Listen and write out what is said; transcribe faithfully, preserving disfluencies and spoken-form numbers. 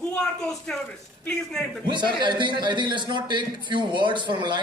Who are those terrorists? Please name them. Sir, I think I think let's not take few words from line.